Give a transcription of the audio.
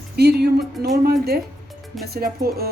Bir yumurta normalde mesela.